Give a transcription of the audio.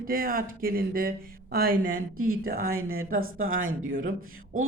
Der artikelinde einen, die de eine, das da ein diyorum.